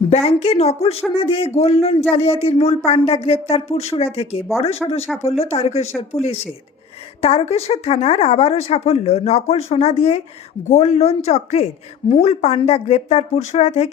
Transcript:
ব্যাংকে নকল সোনা দিয়ে গোল্ড লোন জালিয়াতির মূল পাণ্ডা গ্রেপ্তার পুরশুড়া থেকে। বড়সড় সাফল্য তারকেশ্বর পুলিশের। তারকেশ্বর থানার আবারও সাফল্য, নকল সোনা দিয়ে গোল্ড লোন চক্রের মূল পাণ্ডা গ্রেপ্তার পুরশুড়া থেকে।